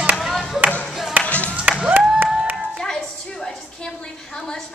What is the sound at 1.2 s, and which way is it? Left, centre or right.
Music, left.